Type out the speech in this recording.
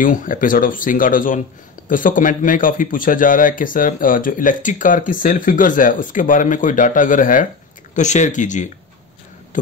New episode of Singh Autozone. दोस्तों, comment में काफ़ी पूछा जा रहा है कि सर जो इलेक्ट्रिक कार की सेल फिगर्स है उसके बारे में कोई डाटा अगर है तो शेयर कीजिए। तो